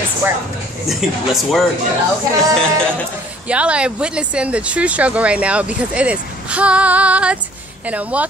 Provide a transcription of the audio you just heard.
Let's work. Let's work. Okay. Y'all are witnessing the true struggle right now because it is hot and I'm walking.